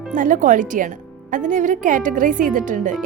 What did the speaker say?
നല്ല ക്വാളിറ്റിയാണ്. അതിനെ ഇവർ കാറ്റഗറൈസ് ചെയ്തിട്ടുണ്ട്.